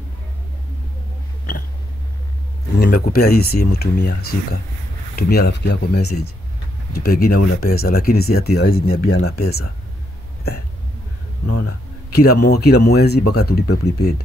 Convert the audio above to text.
Nimekupea hii simu, tumia, shika. Tumia rafiki yako message. Juu pengine huna pesa, lakini si ati hawezi niambia ana pesa. Unaona? Kila mwezi mpaka tulipe prepaid.